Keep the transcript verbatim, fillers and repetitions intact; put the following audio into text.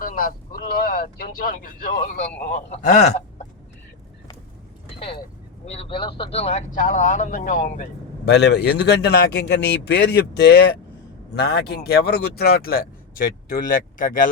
నా స్కూల్లో చెంచు అని పిలిచేవాళ్ళు నన్ను. ఆ, మీరు పిలుస్తుంటే నాకు చాలా ఆనందంగా ఉంది. భలే. ఎందుకంటే నాకు ఇంకా నీ పేరు చెప్తే నాకు ఇంకెవరు గుర్తు రావట్లే. చెట్టు లెక్క గల.